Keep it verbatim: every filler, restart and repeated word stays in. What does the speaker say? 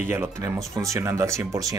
Ya lo tenemos funcionando al cien por ciento.